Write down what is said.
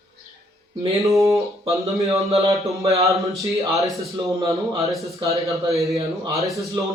నేను 1996 నుంచి ఆర్ఎస్ఎస్లో ఉన్నాను. ఆర్ఎస్ఎస్ కార్యకర్తగా ఎదిగాను. ఆర్ఎస్ఎస్లో.